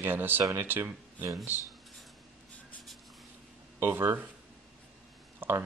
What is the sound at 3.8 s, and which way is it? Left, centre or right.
Speech, right.